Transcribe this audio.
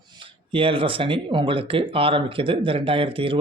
ஏழரை சனி உங்களுக்கு ஆரம்பிக்குது இந்த 2020.